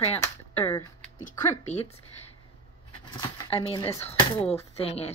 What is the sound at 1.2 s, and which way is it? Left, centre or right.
Speech, left.